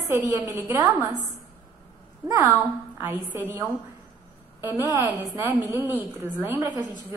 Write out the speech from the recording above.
Seria miligramas? Não, aí seriam mLs, né? Mililitros. Lembra que a gente viu